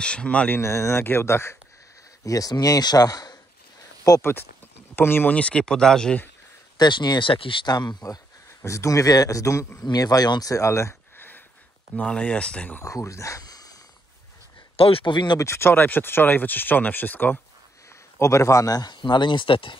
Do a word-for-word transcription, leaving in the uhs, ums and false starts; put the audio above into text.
Malin na giełdach jest mniejsza. Popyt pomimo niskiej podaży też nie jest jakiś tam zdumiewie, zdumiewający, ale no ale jest tego, kurde. To już powinno być wczoraj, przedwczoraj wyczyszczone wszystko, oberwane, no ale niestety.